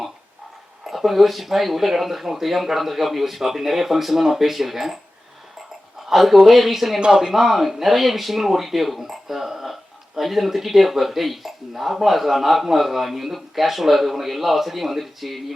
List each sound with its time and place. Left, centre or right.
0.9 s speech: centre
6.1 s speech: centre
7.0 s speech: centre
7.3 s speech: centre